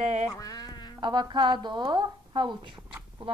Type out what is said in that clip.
Avokado, havuç.